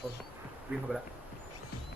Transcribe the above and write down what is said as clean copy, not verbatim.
คนวิ่งเข้าไปแล้ว